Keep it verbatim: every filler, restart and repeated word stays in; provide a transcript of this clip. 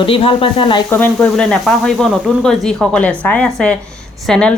যদি ভাল পাইছে, লাইক, কমেণ্ট কৰিবলৈ নাপাহৰিব। নতুনকৈ যিসকলে চাই আছে চেনেল।